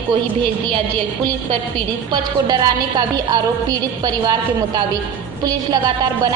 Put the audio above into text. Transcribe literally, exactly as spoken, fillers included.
को ही भेज दिया जेल। पुलिस पर पीड़ित पक्ष को डराने का भी आरोप। पीड़ित परिवार के मुताबिक पुलिस लगातार बना।